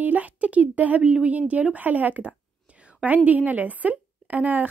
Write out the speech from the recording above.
حتى كيذهب اللوين ديالو بحال هكذا. وعندي هنا العسل، أنا.